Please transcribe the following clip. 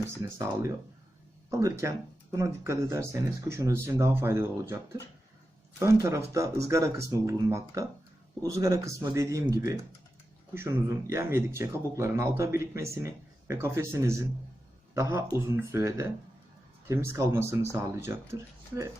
Sağlıyor. Alırken buna dikkat ederseniz kuşunuz için daha faydalı olacaktır. Ön tarafta ızgara kısmı bulunmakta. Bu ızgara kısmı dediğim gibi kuşunuzun yem yedikçe kabukların alta birikmesini ve kafesinizin daha uzun sürede temiz kalmasını sağlayacaktır. Ve